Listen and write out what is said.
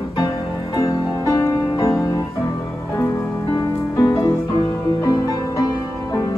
(no speech)